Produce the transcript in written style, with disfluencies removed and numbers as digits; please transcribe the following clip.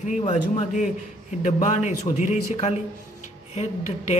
ની બાજુમાં તે એ ડબ્બાને શોધી રહી છે ખાલી. At the.